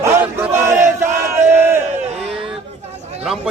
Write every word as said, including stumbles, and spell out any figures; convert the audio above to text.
प्रतिनिधी हे ग्राम.